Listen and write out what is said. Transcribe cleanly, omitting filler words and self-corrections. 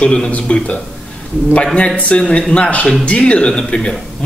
Рынок сбыта. Поднять цены наши дилеры, например,